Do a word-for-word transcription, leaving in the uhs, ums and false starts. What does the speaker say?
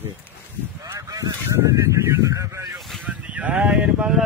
Hə, Ermənilər.